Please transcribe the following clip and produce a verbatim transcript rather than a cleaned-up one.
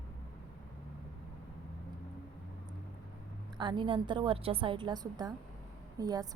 आणि नंतर वरच्या साईडला सुद्धा याच.